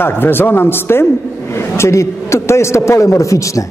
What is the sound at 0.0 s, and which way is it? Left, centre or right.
A man's voice, left.